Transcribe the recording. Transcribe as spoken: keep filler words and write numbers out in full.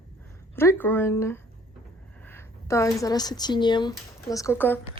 Прикольно. Так, зараз оцінюємо, наскільки.